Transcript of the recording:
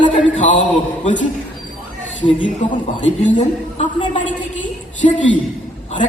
আপনাকে আমি খাওয়াবো। বলছি, সেদিন কখন বাড়ি ফিরলেন? আপনার বাড়ি থেকেই। সে কি? আরে।